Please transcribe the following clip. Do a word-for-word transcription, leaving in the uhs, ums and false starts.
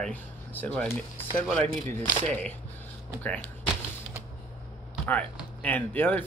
I said what I said what I needed to say. Okay. All right. And the other